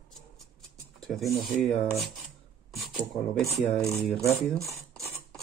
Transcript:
Estoy haciendo así un poco a lo bestia y rápido.